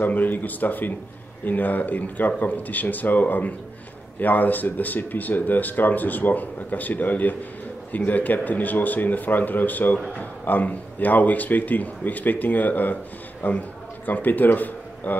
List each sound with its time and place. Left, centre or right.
0.0 s a man's voice: left